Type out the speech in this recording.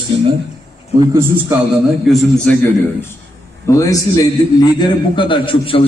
Uykusuz kaldığını gözümüze görüyoruz. Dolayısıyla lideri bu kadar çok çalıştığını